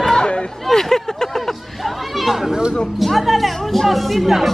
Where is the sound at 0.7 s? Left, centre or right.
Centre.